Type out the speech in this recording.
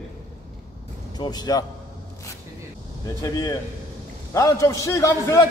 조업 시작. 내 채비. 나는 좀 쉬가면서.